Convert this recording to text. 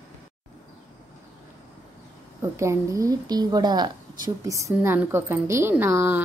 okay అండి, tea కూడా చూపిస్తుంది అనుకోకండి, నా